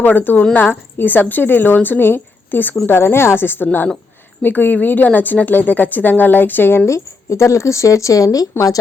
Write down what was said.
పడుతూ ఉన్న ఈ సబ్సిడీ లోన్స్ని తీసుకుంటారని ఆశిస్తున్నాను. మీకు ఈ వీడియో నచ్చినట్లయితే ఖచ్చితంగా లైక్ చేయండి, ఇతరులకు షేర్ చేయండి. మా